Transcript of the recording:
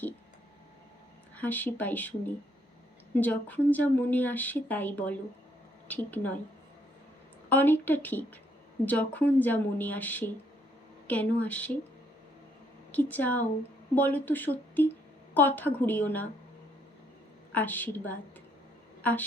কি? হাসি পাই শুনে। যখন যা মনে আসে তাই বলো, ঠিক নয়? অনেকটা ঠিক। যখন যা মনে আসে। কেন আসে? কি চাও বলো তো সত্যি, কথা ঘুরিও না। আশীর্বাদ।